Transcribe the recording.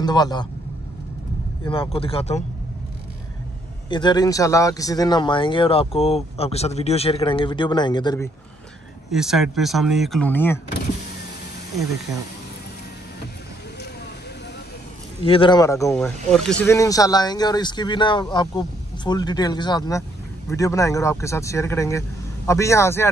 वाला, ये मैं आपको दिखाता हूँ। इधर इंशाल्लाह किसी दिन हम आएंगे और आपको आपके साथ वीडियो शेयर करेंगे, वीडियो बनाएंगे इधर भी। इस साइड पे सामने ये कॉलोनी है, ये देखें आप, ये इधर हमारा गांव है। और किसी दिन इंशाल्लाह आएंगे और इसकी भी ना आपको फुल डिटेल के साथ ना वीडियो बनाएंगे और आपके साथ शेयर करेंगे। अभी यहाँ से।